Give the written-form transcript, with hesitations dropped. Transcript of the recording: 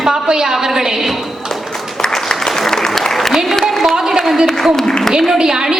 பாப்பையா அவர்களே, என்னுடன் வாதிட வந்திருக்கும் என்னுடைய அணி.